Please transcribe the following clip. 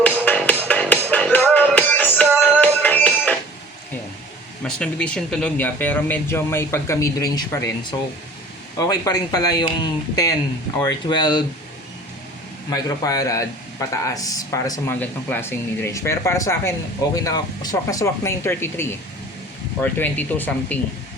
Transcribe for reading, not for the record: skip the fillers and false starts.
Ayan. Mas nabibis yung tunog niya pero medyo may pagka mid-range pa rin. So, okay pa rin pala yung 10 or 12 microfarad pataas para sa mga ganitong klaseng mid-range. Pero para sa akin, okay na, swak na swak na yung 33 or 22 something.